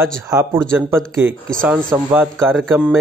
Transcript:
आज हापुड़ जनपद के किसान संवाद कार्यक्रम में।